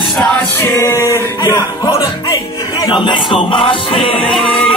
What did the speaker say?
Start shit, yeah, hold up, now let's go mosh pit.